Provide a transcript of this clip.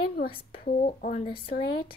Was pulled on the sled.